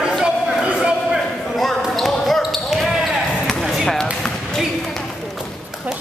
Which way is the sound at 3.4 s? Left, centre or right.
Centre.